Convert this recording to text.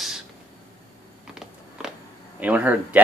Anyone heard of